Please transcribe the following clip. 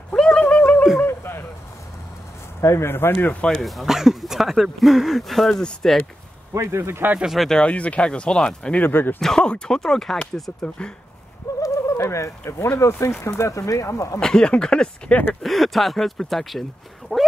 Hey man, if I need to fight it, I'm going to Tyler's a stick. Wait, there's a cactus right there. I'll use a cactus. Hold on. I need a bigger stick. No, don't throw a cactus at the... Hey man, if one of those things comes after me, I'm a Yeah, I'm going to scare. Tyler has protection.